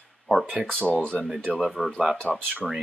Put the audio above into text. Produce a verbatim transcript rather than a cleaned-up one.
or pixels than the delivered laptop screen.